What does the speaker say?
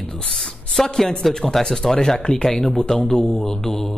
Só que antes de eu te contar essa história, já clica aí no botão do